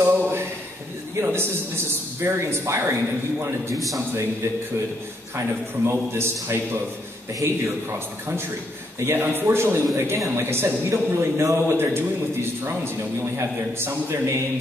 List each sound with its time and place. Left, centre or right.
0.0 s a sound: right
1.2 s a man's voice: right
3.7 s a man's voice: centre
5.9 s speech: right
7.4 s speech: right
9.0 s a man's voice: right